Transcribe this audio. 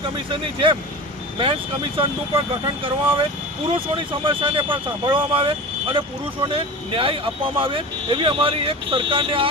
કમિશનની જેમ મેન્સ કમિશનનું પણ ગઠન કરવામાં આવે, પુરુષોની સમસ્યાને પણ સાંભળવામાં આવે અને પુરુષોને ન્યાય આપવામાં આવે, એવી અમારી એક સરકારને આ.